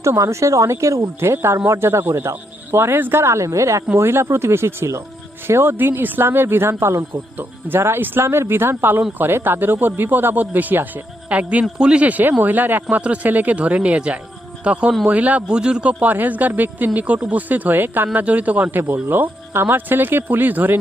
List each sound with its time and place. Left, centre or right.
0.0 s speech: right
3.9 s a man's voice: right
19.0 s a man's voice: right